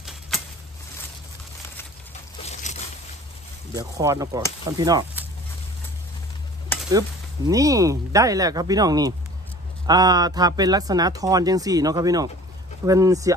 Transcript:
เดี๋ยวคอนออกก่อนครับพี่น้อง อึ๊บ นี่ได้แล้วครับพี่น้องนี่ ถ้าเป็นลักษณะท่อนจังซี่เนาะครับพี่น้อง เพิ่นสิ